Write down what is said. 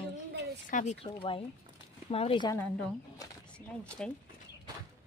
साबि खेवबाय, माबोरै जानानै दं एसे नायनोसै।